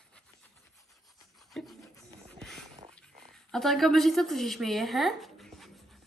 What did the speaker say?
A tam kamerzysta co się śmieje, he?